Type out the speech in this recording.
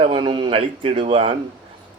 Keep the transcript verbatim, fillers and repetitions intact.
அவனும் அளித்திடுவான்.